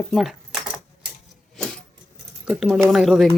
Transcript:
Cut ಮಾಡು, cut ಮಾಡುವಾಗ ಇರೋದು ಹೆಂಗೆ.